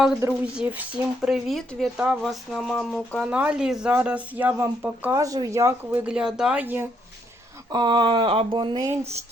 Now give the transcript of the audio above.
Так, друзі, всім привіт! Вітаю вас на моєму каналі. Зараз я вам покажу, як виглядає абонентський.